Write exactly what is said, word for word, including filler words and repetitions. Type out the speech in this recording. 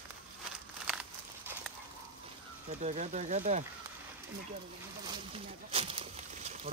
കേട്ടെ കേട്ടെ കേട്ടെ.